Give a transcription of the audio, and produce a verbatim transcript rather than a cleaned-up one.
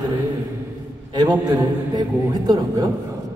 앨범들을 내고 했더라고요.